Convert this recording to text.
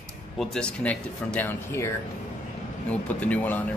We'll disconnect it from down here, and we'll put the new one on there.